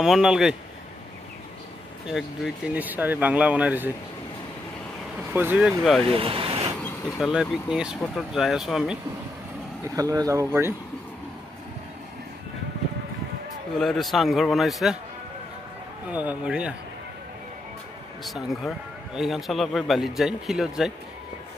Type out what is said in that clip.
মন নালগে। 1 2 3 4 বাংলা বনাই দিছে। খজিৰে কিবা হেৰি হ'ব। ইফালে পিকনিক স্পটত যাই আছোঁ আমি, ইফালে যাব পাৰিম। এইফালে এইটো চাংঘৰ বনাইছে, অঁ বঢ়িয়া চাংঘৰ। এইখন চলাব পাৰি, বালিত যায়, শিলত যায়।